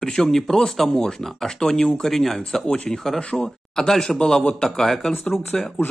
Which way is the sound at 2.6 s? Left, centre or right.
Left.